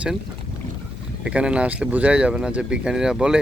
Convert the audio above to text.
এখানে না আসলে বোঝাই যাবে না যে বিজ্ঞানীরা বলে।